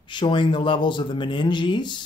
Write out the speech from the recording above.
Showing the levels of the meninges.